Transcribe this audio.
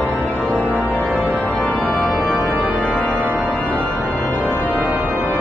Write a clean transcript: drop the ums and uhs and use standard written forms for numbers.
(no speech)